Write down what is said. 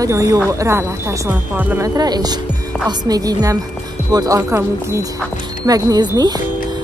Nagyon jó rálátás van a parlamentre, és azt még így nem volt alkalmunk így megnézni.